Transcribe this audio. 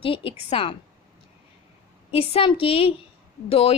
की इकसाम। इसम की दो।